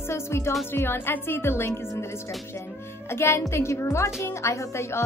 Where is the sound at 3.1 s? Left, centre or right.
Left.